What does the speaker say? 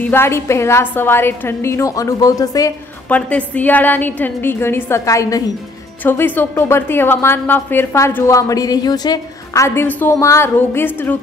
દિવાળી પહેલા સવારે ઠંડીનો અનુભવ થશે, પણ તે શિયાળાની ઠંડી ગણી શકાય નહીં. 26 ઓક્ટોબરથી હવામાનમાં ફેરફાર જોવા મળી રહ્યો છે. આ દિવસોમાં રોગિષ્ટ.